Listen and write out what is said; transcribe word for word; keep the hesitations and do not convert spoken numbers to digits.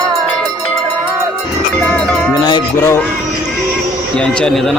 विनायक गुरव यांच्या निधना.